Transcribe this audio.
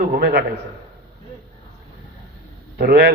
ঘুমে কাটাইছেন। তো রয়ে।